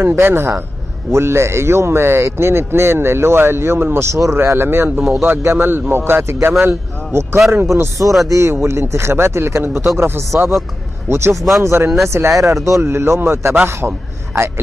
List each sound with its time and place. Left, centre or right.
0.1 s speech: right
11.3 s speech: centre
11.6 s a man's voice: right